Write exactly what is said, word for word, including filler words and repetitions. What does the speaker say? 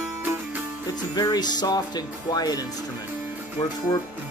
It's a very soft and quiet instrument, where it's worked.